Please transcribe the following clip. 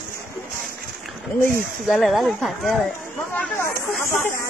那个鱼吃在来，那就拆开了。